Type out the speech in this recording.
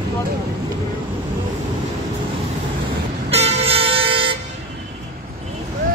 (no speech)